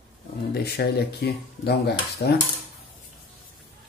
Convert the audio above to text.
Vamos deixar ele aqui dar um gás, tá?